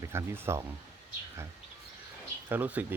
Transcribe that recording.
เป็นครั้งที่สองนะครับ ก็รู้สึกดี